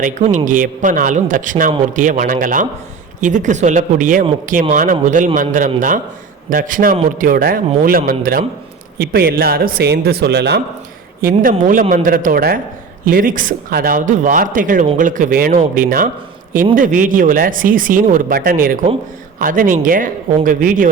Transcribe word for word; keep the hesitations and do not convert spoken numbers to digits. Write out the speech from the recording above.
வரைக்கும் நீங்கள் எப்போனாலும் தட்சிணாமூர்த்தியை வணங்கலாம். இதுக்கு சொல்லக்கூடிய முக்கியமான முதல் மந்திரம் தான் தட்சிணாமூர்த்தியோட மூல மந்திரம். இப்போ எல்லாரும் சேர்ந்து சொல்லலாம். இந்த மூல மந்திரத்தோட லிரிக்ஸ், அதாவது வார்த்தைகள் உங்களுக்கு வேணும் அப்படின்னா இந்த வீடியோவில் சிசின்னு ஒரு பட்டன் இருக்கும். அதை நீங்கள் உங்கள் வீடியோ.